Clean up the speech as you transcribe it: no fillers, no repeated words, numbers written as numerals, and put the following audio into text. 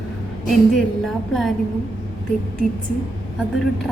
എന്റെ എല്ലാ പ്ലാനിങ്ങും തെറ്റിച്ച് അതൊരു.